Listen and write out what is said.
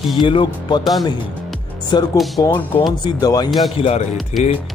कि ये लोग पता नहीं सर को कौन कौन सी दवाइयां खिला रहे थे।